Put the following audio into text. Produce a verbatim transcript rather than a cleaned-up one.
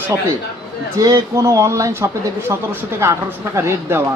শপে, যে কোনো অনলাইন শপে দেখবে সতেরোশো থেকে আঠারোশো টাকা রেট দেওয়া।